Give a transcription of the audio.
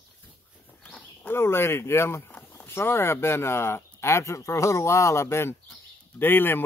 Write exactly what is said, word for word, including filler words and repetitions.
Hello, ladies and gentlemen. Sorry I've been uh, absent for a little while. I've been dealing